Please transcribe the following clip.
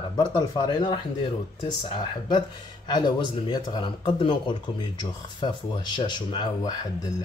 برطل الفارينه راح نديرو 9 حبات على وزن 100 غرام. قد ما نقول لكم يجوا خفاف وهشاش ومع واحد.